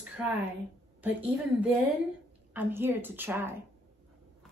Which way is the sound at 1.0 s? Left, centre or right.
Centre.